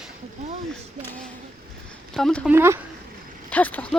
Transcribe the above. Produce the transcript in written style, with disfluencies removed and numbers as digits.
Tamı tamına ters takla.